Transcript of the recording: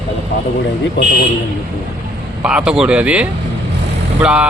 అది పాత కూడా, ఇది కొత్త కూడా అని చెప్తున్నారు. పాత గుడి అది. ఇప్పుడు.